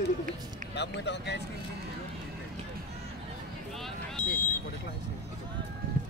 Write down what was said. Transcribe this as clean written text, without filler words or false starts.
Lama tak makan aiskrim sini tu. Ni, for the class.